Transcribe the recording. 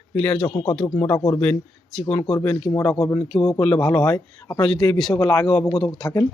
Pillar যখন কতটুকু মোটা করবেন, চিকন করবেন কি মোটা করবেন, কীভাবে করলে ভালো হয়, আপনারা যদি এই বিষয়গুলো আগে অবগত থাকেন।